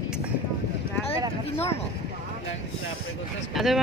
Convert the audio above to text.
I like to be normal.